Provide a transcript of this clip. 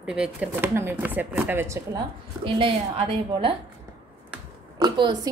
இப்படி வைக்கிறதுக்கு நம்ம இப்படி செப்பரேட்டாக வச்சுக்கலாம். இல்லை அதே போல் இப்போது.